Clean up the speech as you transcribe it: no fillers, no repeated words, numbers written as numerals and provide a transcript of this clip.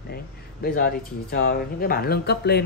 Đấy. Bây giờ thì chỉ chờ những cái bản nâng cấp lên.